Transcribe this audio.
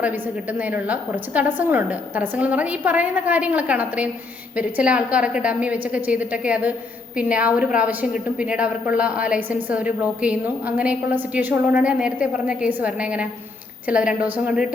Visa കിട്ടുന്നതിനുള്ള കുറച്ച് തടസ്സങ്ങളുണ്ട്. തടസ്സങ്ങളെന്ന് പറഞ്ഞാൽ ഈ പറയുന്ന കാര്യങ്ങളൊക്കെയാണ്. അത്രയും വരും. ചില ആൾക്കാരൊക്കെ ഡമ്മി വെച്ചൊക്കെ ചെയ്തിട്ടൊക്കെ അത് പിന്നെ ആ ഒരു പ്രാവശ്യം കിട്ടും, പിന്നീട് അവർക്കുള്ള ആ ലൈസൻസ് അവർ ബ്ലോക്ക് ചെയ്യുന്നു. അങ്ങനെയൊക്കെയുള്ള സിറ്റുവേഷൻ ഉള്ളതുകൊണ്ടാണ് ഞാൻ നേരത്തെ പറഞ്ഞ കേസ് വരണേ. എങ്ങനെ ചിലത് 2 ദിവസം കൊണ്ട് കിട്ടും.